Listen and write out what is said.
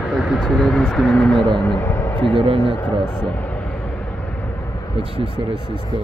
Так и челябинскими номерами. Федеральная трасса. Почти вся российская.